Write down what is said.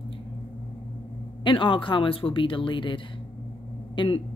And all comments will be deleted. And